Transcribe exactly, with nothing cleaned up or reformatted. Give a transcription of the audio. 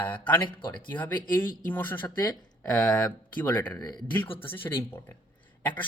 Connect করে, কীভাবে এই ইমোশনের সাথে আহ, কি বলে এটা, ডিল করতেছে, সেটা ইম্পর্টেন্ট। একটা।